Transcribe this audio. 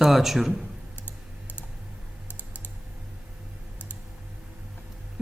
Daha açıyorum.